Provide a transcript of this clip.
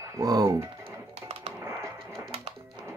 Whoa.